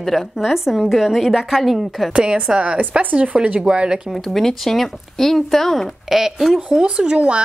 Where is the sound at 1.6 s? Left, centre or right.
Centre.